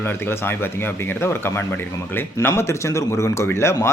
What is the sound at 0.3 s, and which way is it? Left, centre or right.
Speech, left.